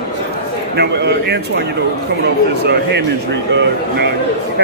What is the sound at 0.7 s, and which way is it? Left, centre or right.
Speech, right.